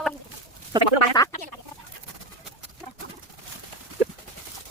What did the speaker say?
นะจ๊ะ